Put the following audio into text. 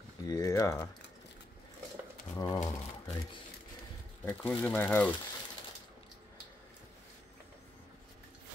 Yeah. Oh, nice. Raccoons in my house.